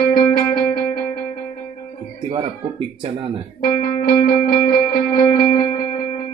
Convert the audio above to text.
इतनी बार आपको पिक चलाना है।